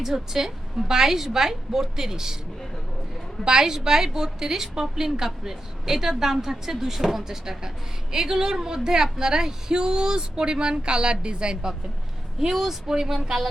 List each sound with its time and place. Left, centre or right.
0.0 s a woman's voice: centre
3.4 s a woman's voice: centre
12.4 s a woman's voice: centre